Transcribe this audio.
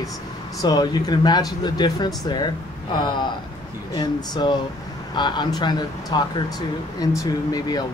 So you can imagine the difference there. And so I'm trying to talk her into maybe a